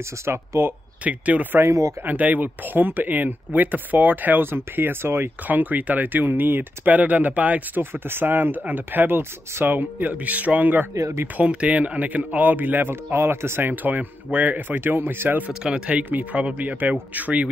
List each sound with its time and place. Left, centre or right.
0.2 s speech: right
1.0 s speech: right
1.6 s speech: right
2.0 s speech: right
15.6 s speech: centre